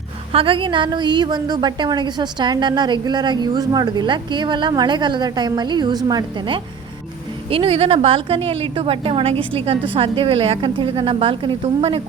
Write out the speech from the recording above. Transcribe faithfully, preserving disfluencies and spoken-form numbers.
ಹಾಗಾಗಿ ನಾನು ಈ ಒಂದು ಬಟ್ಟೆ ಒಣಗಿಸೋ ಸ್ಟ್ಯಾಂಡನ್ನು ರೆಗ್ಯುಲರಾಗಿ ಯೂಸ್ ಮಾಡೋದಿಲ್ಲ, ಕೇವಲ ಮಳೆಗಾಲದ ಟೈಮಲ್ಲಿ ಯೂಸ್ ಮಾಡ್ತೇನೆ. ಇನ್ನು ಇದನ್ನು ಬಾಲ್ಕನಿಯಲ್ಲಿಟ್ಟು ಬಟ್ಟೆ ಒಣಗಿಸ್ಲಿಕ್ಕಂತೂ ಸಾಧ್ಯವೇ ಇಲ್ಲ, ಯಾಕಂತ ಹೇಳಿದ್ರೆ ನನ್ನ ಬಾಲ್ಕನಿ ತುಂಬಾ.